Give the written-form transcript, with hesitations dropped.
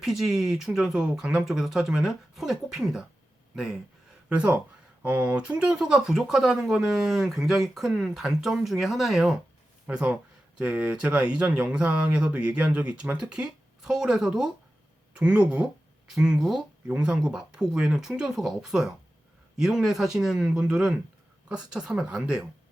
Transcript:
LPG 충전소 강남 쪽에서 찾으면은 손에 꼽힙니다. 네. 그래서 충전소가 부족하다는 거는 굉장히 큰 단점 중에 하나예요. 그래서 이제 제가 이전 영상에서도 얘기한 적이 있지만 특히 서울에서도 종로구, 중구, 용산구, 마포구에는 충전소가 없어요. 이 동네에 사시는 분들은 가스차 사면 안 돼요.